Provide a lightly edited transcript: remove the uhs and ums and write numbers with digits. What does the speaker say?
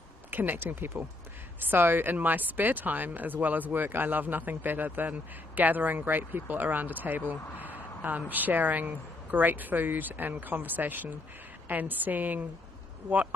Connecting people. So in my spare time, as well as work, I love nothing better than gathering great people around a table, sharing great food and conversation, and seeing what